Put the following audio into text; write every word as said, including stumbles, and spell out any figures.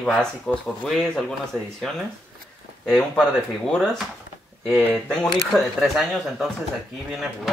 Básicos, Hot Wheels, algunas ediciones, eh, un par de figuras. Eh, tengo un hijo de tres años, entonces aquí viene a jugar.